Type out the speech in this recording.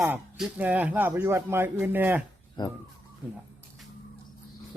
สึกแหน่ ลาไปอยู่วัดใหม่อื่นแหน่ ครับ นี่ล่ะ